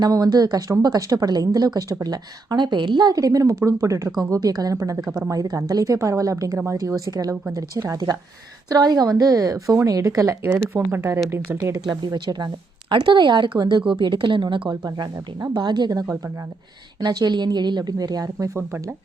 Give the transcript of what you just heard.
நம்ம வந்து ரொம்ப கஷ்டப்படலை, இந்தளவு கஷ்டப்படலை. ஆனால் இப்போ எல்லாருக்கிட்டையுமே நம்ம புடுங்க போட்டுட்டு இருக்கோம் கோபியை கல்யாணம் பண்ணதுக்கப்புறமா, இதுக்கு அந்த லைஃபே பரவாயில்ல அப்படிங்கிற மாதிரி யோசிக்கிற அளவுக்கு வந்துடுச்சு ராதிகா. ஸோ ராதிகா வந்து ஃபோனை எடுக்கலை, இவர் எதுக்கு ஃபோன் பண்ணுறாரு அப்படின்னு சொல்லிட்டு எடுக்கல, அப்படி வச்சிடுறாங்க. அடுத்ததாக யாருக்கு வந்து கோபி எடுக்கலைன்னு கால் பண்ணுறாங்க அப்படின்னா பாக்யாக்கு தான் கால் பண்ணுறாங்க. ஏன்னா செழியன், எழில் அப்படின்னு வேறு யாருக்குமே ஃபோன் பண்ணல.